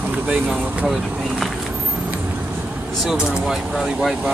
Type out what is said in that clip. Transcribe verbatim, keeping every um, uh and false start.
I'm debating on what color to paint it. Silver and white, probably white bottom.